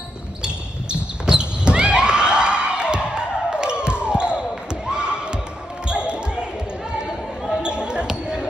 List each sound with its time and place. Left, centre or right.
1.2 s a sound: right
6.0 s basketball bounce: right
7.6 s basketball bounce: right